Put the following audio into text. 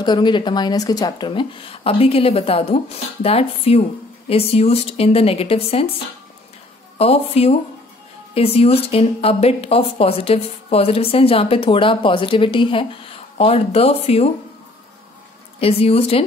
करूंगी डिटरमाइनर्स के चैप्टर में। अभी के लिए बता दूं that few is used in the negative sense, a few is used in a bit of positive sense, जहां पे थोड़ा पॉजिटिविटी है, और the few is used in